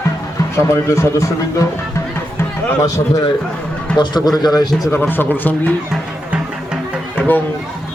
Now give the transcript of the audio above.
সম্মানিত সদস্যবৃন্দ, আমার সাথে কষ্ট করে যারা এসেছেন আমার সকল সঙ্গী এবং।